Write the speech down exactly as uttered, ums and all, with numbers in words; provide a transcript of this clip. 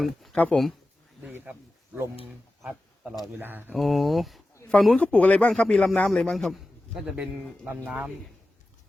ครับผม ดีครับ ลมพัดตลอดเวลาครับ โอ้ฝั่งนู้นเขาปลูกอะไรบ้างครับ มีลำน้ำอะไรบ้างครับ ก็จะเป็นลำน้ำ